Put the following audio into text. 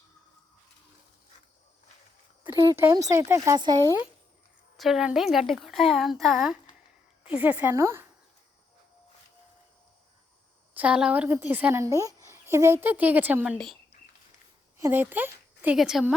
3 times అయితే కాసాయి. చూడండి, గడ్డి కూడా అంతా తీసేసాను, చాలా వరకు తీసానండి. ఇదైతే తీగ చెమ్మండి, ఇదైతే తీగ చెమ్మ.